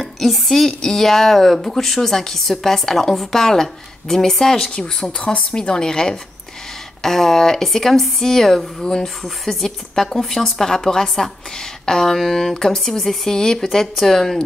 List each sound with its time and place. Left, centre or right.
0.0 s speech: centre
4.7 s speech: left; by 13.3 s centre
13.3 s speech: centre